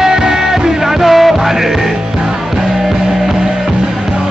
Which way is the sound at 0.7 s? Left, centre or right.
Centre.